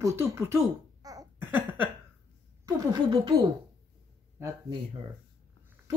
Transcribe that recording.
Poo poo poo. Poo poo poo poo poo. Not me, her.